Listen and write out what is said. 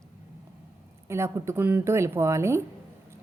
ఇలా కుట్టుకుంటూ వెళ్ళిపోవాలి.